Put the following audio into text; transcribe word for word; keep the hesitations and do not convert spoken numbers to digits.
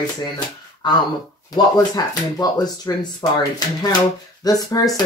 Um, what was happening, what was transpiring, and how this person.